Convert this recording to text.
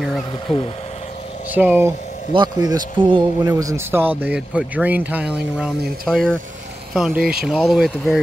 Of the pool. So luckily this pool, when it was installed, they had put drain tiling around the entire foundation all the way at the very